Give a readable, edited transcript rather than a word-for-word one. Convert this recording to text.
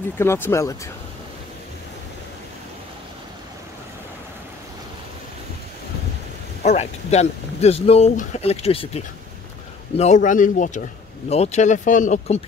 You cannot smell it. All right, then there's no electricity, no running water, no telephone, no computer.